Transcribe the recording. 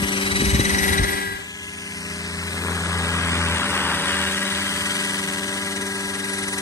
(no speech)